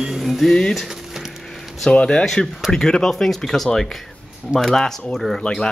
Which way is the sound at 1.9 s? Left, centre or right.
Left.